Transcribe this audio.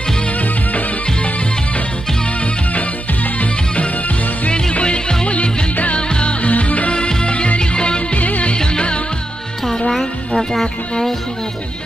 کاروان بۆ بڵاوکردنەوەی هونەری.